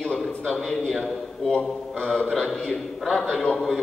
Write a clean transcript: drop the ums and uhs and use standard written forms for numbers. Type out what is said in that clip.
Представление о терапии рака легкого.